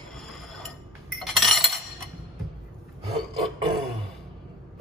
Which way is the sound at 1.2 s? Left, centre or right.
Centre.